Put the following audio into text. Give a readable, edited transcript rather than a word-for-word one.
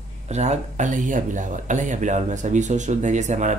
राग अलहिया बिलावल। अलहिया बिलावल में सभी स्वर शुद्ध है, जैसे हमारा।